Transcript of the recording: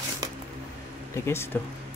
Udah guys, tuh.